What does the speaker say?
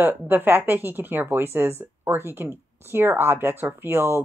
The fact that he can hear voices or he can hear objects or feel